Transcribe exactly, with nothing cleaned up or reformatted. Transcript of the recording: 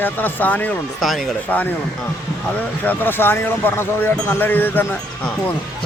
ക്ഷേത്ര സ്ഥാനികളുണ്ട്. സ്ഥാനികൾ. സ്ഥാനികളുണ്ട്. അത് ക്ഷേത്ര സ്ഥാനികളും ഭരണസമിതിയായിട്ട് നല്ല രീതിയിൽ തന്നെ പോകുന്നു.